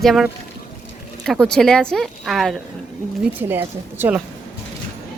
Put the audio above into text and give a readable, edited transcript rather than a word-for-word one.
যে আমার কাকুর ছেলে আছে আর দিদির ছেলে আছে, তো চলো।